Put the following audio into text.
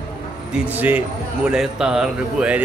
دي جي مولاي طاهر البوعلي.